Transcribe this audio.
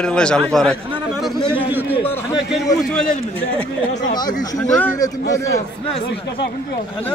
الله يجعل البركة. حنا كنموتوا على المليح. معاك يشوفوا بينا تما.